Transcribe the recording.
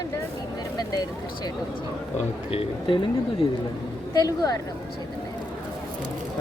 ഉണ്ട്. വരുമ്പോൾ എന്തായാലും തീർച്ചയായിട്ടും ചെയ്യും. ഓക്കെ. തെലുങ്ക് എന്തോ ചെയ്തില്ലേ? തെലുഗു ആരുടെ ചെയ്തിട്ടുണ്ടായിരുന്നു.